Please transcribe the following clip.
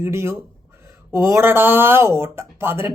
Video ഓടടാ ഓട്ട. 18.